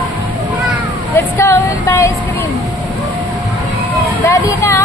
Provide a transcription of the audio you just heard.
Let's go, we'll buy ice cream. Daddy na.